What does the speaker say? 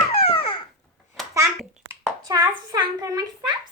Sen Chelsea, sen kırmak ister misin?